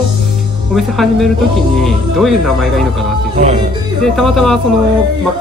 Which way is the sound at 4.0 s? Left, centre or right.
Centre.